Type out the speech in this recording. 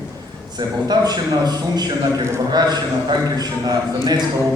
Це Полтавщина, Сумщина, Кіровоградщина, Харківщина, Донецька.